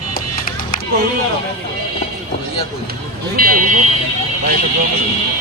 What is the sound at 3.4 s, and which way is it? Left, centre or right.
Speech, right.